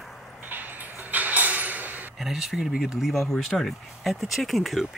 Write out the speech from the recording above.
And I just figured it'd be good to leave off where we started, at the chicken coop.